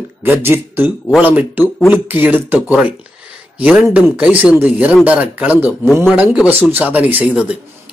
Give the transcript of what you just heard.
கர்ஜித்து ஓலமிட்டு உலுக்கி எடுத்த குரல் இரண்டும் கை சேர்ந்து இரண்டர கலந்து மும்மடங்கு வசூல் சாதனை செய்தது.